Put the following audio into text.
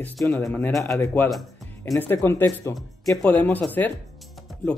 Gestiona de manera adecuada. En este contexto, ¿qué podemos hacer? Lo